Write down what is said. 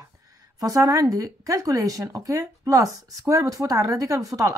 فصار عندي calculation، okay، plus square بتفوت على ال radical، بتفوت على.